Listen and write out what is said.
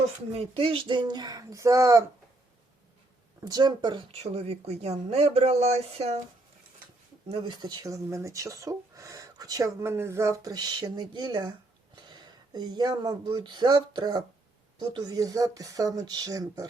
Мій тиждень. За джемпер чоловіку я не бралася, не вистачило в мене часу, хоча в мене завтра ще неділя. Я, мабуть, завтра буду в'язати саме джемпер.